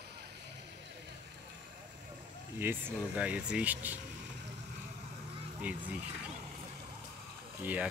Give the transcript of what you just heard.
E esse lugar existe. Existe. E é.